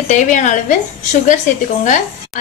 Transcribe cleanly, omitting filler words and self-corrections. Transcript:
தேவையான அளவு சுகர் சேர்த்துக்கோங்க.